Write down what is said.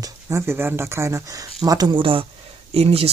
Ne, wir werden da keine Mattung oder ähnliches.